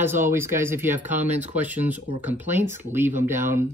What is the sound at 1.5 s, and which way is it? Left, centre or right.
Speech, centre.